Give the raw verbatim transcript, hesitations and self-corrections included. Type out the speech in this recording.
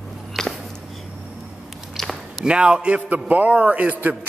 Now, if the bar is to